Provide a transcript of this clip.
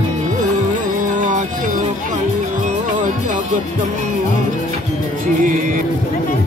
Jagadem.